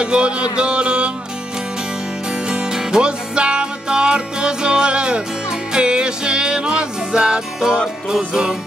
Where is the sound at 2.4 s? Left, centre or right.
Centre.